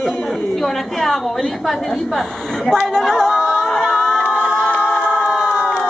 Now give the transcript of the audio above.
Funciona, ¿qué hago? El IPAS, el IPAS. ¡Bueno, no lo.